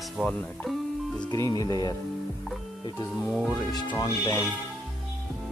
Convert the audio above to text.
Walnut, this greeny layer, it is more strong than.